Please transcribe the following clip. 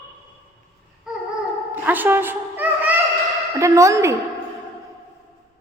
আসো আসো, ওটা নন্দী।